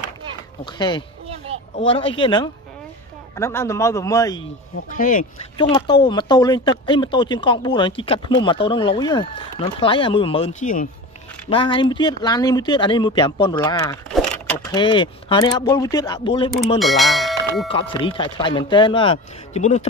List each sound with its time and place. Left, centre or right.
0.7 s speech: centre
1.5 s a sound: centre
1.9 s speech: centre
4.9 s speech: left
5.6 s speech: centre
16.8 s speech: centre
17.6 s speech: centre